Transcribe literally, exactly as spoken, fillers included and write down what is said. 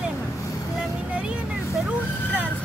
La minería en el Perú.